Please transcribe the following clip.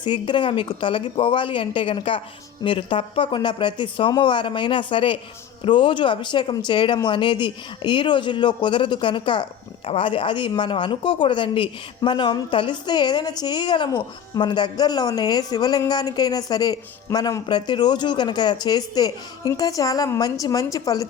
శీఘ్రంగా మీకు తొలగిపోవాలి అంటే కనుక మీరు తప్పకుండా ప్రతి సోమవారమైనా సరే రోజు అభిషేకం చేయడము అనేది ఈ రోజుల్లో కుదరదు కనుక అది మనం అనుకోకూడదండి. మనం తలిస్తే ఏదైనా చేయగలము. మన దగ్గరలో ఉన్న ఏ శివలింగానికైనా సరే మనం ప్రతిరోజు కనుక చేస్తే ఇంకా చాలా మంచి మంచి ఫలితాలు.